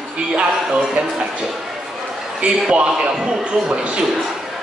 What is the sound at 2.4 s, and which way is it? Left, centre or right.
Speech, right.